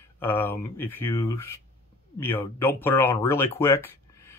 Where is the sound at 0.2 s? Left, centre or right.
Centre.